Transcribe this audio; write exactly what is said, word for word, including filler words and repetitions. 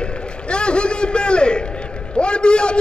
اے ہی نہیں میلے۔ ہن بھی۔